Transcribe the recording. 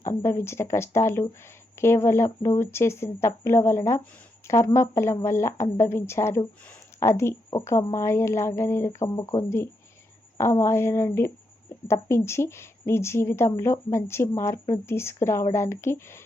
అనుభవించిన కష్టాలు కేవలం నువ్వు చేసిన తప్పుల వలన, కర్మఫలం వల్ల అనుభవించారు. అది ఒక మాయలాగా నేను కమ్ముకుంది. ఆ మాయ నుండి తప్పించి నీ జీవితంలో మంచి మార్పును తీసుకురావడానికి.